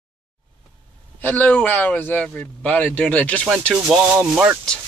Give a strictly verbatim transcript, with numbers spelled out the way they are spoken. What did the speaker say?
Hello, how is everybody doing today? Just went to Walmart.